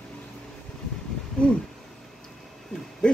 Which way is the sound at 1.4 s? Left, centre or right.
Left.